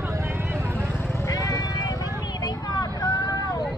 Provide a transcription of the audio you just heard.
Bánh mì bánh ngọt không?